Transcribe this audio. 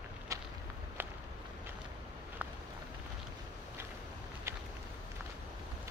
(no speech)